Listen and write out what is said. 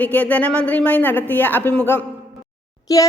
ധനമന്ത്രിയുമായി നടത്തിയ അഭിമുഖം.